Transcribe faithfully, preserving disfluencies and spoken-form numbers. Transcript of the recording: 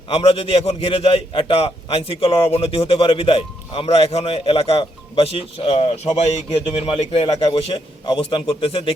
আমরা যদি এখন ঘিরে যাই, একটা আইন শৃঙ্খলার অবনতি হতে পারে বিদায় আমরা এখন এলাকাবাসী সবাই এই জমির মালিকরা এলাকায় বসে অবস্থান করতেছে।